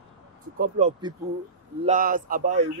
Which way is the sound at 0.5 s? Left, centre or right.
Centre.